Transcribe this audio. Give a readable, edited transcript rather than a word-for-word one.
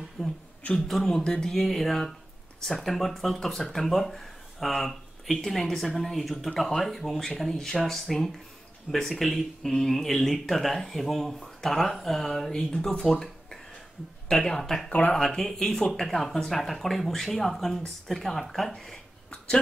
যুদ্ধর মধ্যে দিয়ে এরা 12th of September 1897-এ এই যুদ্ধটা হয় এবং সেখানে ঈশা সিং বেসিক্যালি এর লিডটা দেয় এবং তারা এই দুটো ফোর্টটাকে অ্যাটাক করার আগে এই ফোর্টটাকে আফগানসরা অ্যাটাক করে এবং সেই আফগানসদেরকে আটকায়।